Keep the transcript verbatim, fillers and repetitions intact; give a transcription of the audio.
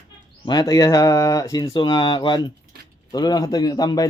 Mga tagya sa sinso nga kwan. Tulo lang katag tambay.